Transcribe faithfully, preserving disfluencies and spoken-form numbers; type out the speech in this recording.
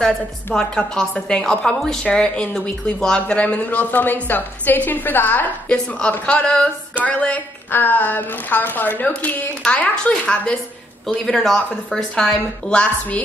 It's like this vodka pasta thing. I'll probably share it in the weekly vlog that I'm in the middle of filming, so stay tuned for that. We have some avocados, garlic, um, cauliflower gnocchi. I actually had this, believe it or not, for the first time last week.